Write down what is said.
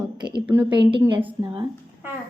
Okay, ఇప్పుడు నువ్వు painting చేస్తున్నావా?